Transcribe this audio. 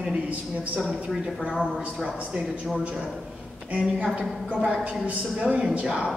We have 73 different armories throughout the state of Georgia, and you have to go back to your civilian job.